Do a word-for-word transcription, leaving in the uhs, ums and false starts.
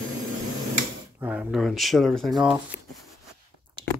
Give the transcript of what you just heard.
All right, I'm going to shut everything off.